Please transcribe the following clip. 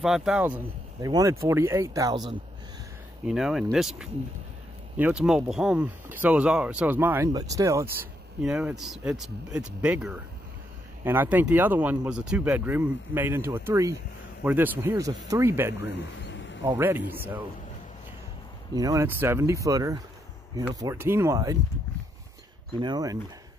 45,000. They wanted 48,000, you know, and this, you know, it's a mobile home. So is ours, so is mine, but still it's, you know, it's bigger. And I think the other one was a 2-bedroom made into a 3, where this one here's a 3-bedroom already. So, you know, and it's 70 footer, you know, 14 wide, you know, and